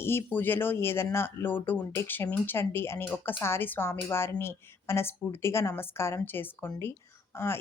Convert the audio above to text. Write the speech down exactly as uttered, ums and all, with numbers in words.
ఈ పూజలో ఏదన్నా లోటు ఉంటే క్షమించండి అని ఒక్కసారి స్వామివారిని మనస్ఫూర్తిగా నమస్కారం చేసుకోండి.